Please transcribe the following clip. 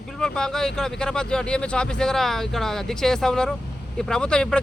పిలుపుల భాగంగా ఇక్కడ Vikarabad DMH office దగ్గర ఇక్కడ దీక్ష చేస్తూ ఉన్నారు. ఈ ప్రభుత్వం.